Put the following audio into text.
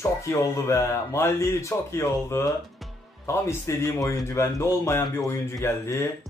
Çok iyi oldu be. Maldini çok iyi oldu. Tam istediğim oyuncu. Bende olmayan bir oyuncu geldi.